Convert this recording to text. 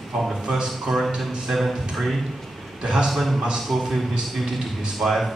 From the 1 Corinthians 7:3, the husband must fulfill his duty to his wife.